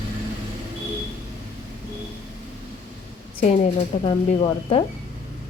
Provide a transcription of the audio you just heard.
ചെയിനിലോട്ട് കമ്പി കോർത്ത്.